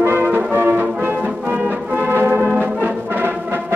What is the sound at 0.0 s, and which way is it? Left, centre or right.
Music, right.